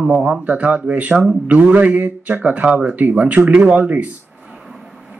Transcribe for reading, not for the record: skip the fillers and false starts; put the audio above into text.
Moham tatha dvesham durayetcha kathavrati. One should leave all these.